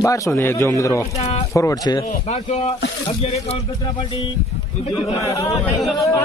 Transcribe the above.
1201 જો મિત્રો ફોરવર્ડ છે. 1200 11 51 કચરા પાર્ટી.